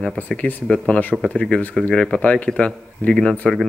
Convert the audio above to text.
Nepasakysi, bet panašu, kad irgi viskas gerai pataikyta. Lyginant su originaliu.